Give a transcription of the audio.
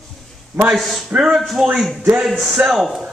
My spiritually dead self.